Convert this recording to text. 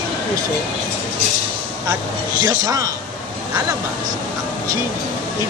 Puso at Shazam! Lalabas ang genie in.